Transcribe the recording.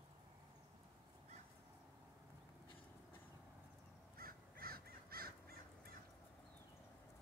(no speech)